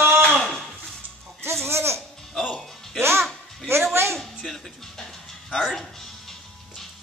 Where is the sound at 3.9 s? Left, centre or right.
Right.